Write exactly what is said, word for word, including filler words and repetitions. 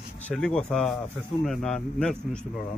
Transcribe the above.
Σε λίγο θα αφεθούν να ανέλθουν στον ουρανό.